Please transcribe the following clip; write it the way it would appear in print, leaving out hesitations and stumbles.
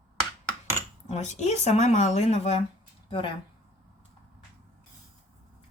Ось, і саме малинове пюре.